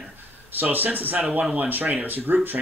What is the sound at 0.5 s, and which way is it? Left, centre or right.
Speech, right.